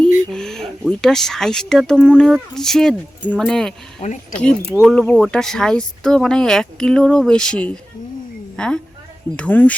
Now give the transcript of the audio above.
ওইটার সাইজটা তো মনে হচ্ছে মানে কি বলবো, ওটার সাইজ তো মানে 1 কিলোরও বেশি। হ্যাঁ, ধুম।